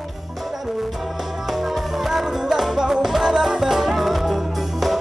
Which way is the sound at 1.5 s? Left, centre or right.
Centre.